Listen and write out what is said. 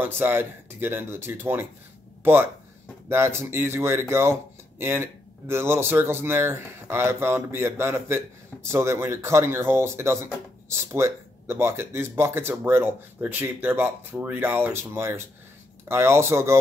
Side to get into the 220. But that's an easy way to go. And the little circles in there I have found to be a benefit so that when you're cutting your holes, it doesn't split the bucket. These buckets are brittle. They're cheap. They're about $3 from Meijer's. I also go